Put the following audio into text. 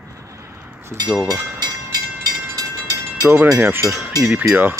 This is Dover. Dover, New Hampshire, EDPO.